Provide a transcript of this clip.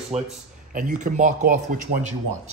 And you can mark off which ones you want.